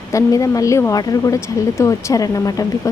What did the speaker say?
దాని మీద మళ్ళీ వాటర్ కూడా చల్లుతూ వచ్చారన్నమాట. Because.